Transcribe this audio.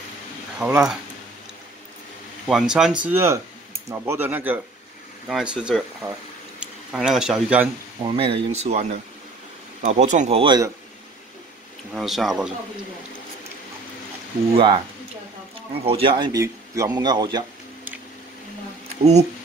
好啦，晚餐吃了，老婆的那个，刚才吃这个，好，刚才那个小鱼干，我妹的已经吃完了，老婆重口味的，我看下老婆是，有啊，好食，按比原本较好食，有。